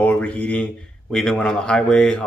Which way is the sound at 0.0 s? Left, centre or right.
Centre.